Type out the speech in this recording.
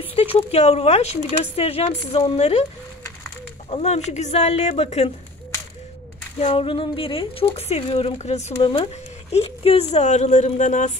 Üstte çok yavru var. Şimdi göstereceğim size onları. Allah'ım şu güzelliğe bakın. Yavrunun biri. Çok seviyorum krasulamı. İlk göz ağrılarımdan aslında.